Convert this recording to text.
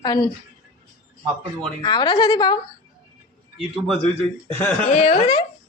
અને માપ જ મોર્નિંગ. આવડે છે તે પાવ? યુટ્યુબમાં જોઈ જોઈ. એવું છે.